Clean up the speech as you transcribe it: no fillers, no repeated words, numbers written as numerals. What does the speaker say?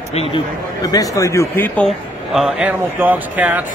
We basically do people, animals, dogs, cats.